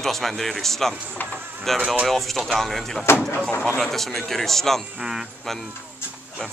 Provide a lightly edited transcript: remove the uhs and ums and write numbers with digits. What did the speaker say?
Vad som händer i Ryssland. Det är väl vad jag har förstått är anledningen till att han inte vill komma, för att det är så mycket Ryssland. Men vem